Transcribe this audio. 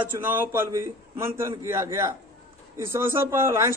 चुनाव पर भी मंथन किया गया। इस अवसर पर।